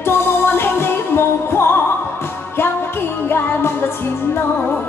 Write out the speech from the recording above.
多么温馨的目光，紧紧嘅望着前路。